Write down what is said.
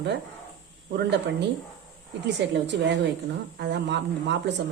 உருண்டை பண்ணி இட்லி செட்டில் வச்சு வேக வைக்கணும். அதான் மாப்பிள்ளை.